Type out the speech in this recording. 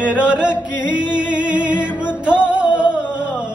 मेरा रकीब था।